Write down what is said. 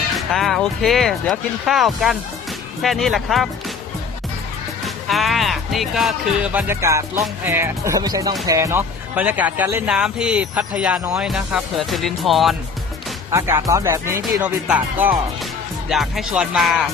โอเค เดี๋ยวกินข้าวกัน แค่นี้แหละครับ นี่ก็คือบรรยากาศล่องแพ ไม่ใช่ล่องแพเนาะบรรยากาศการเล่นน้ำที่พัทยาน้อยนะครับเขื่อนสิรินธร อากาศร้อนแบบนี้พี่โนบิตะก็ อยากให้ชวนมา